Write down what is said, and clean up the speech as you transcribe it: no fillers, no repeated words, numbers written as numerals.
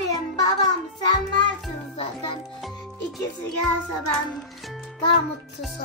Babam sen varsın zaten. İkisi gelse ben daha mutlu.